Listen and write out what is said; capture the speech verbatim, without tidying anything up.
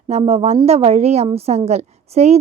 நம்ம வந்த வழி அம்சங்கள் செய்த.